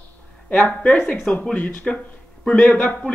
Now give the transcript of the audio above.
É a perseguição política por meio da